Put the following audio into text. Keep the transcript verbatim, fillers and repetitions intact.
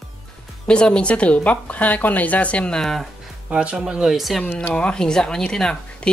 Bây giờ mình sẽ thử bóc hai con này ra xem là và cho mọi người xem nó hình dạng nó như thế nào. Thì.